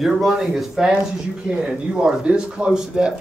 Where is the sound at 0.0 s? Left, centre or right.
Centre.